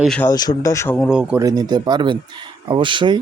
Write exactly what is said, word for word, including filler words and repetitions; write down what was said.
এই সাজেশনটা সংগ্রহ করে নিতে পারবেন অবশ্যই।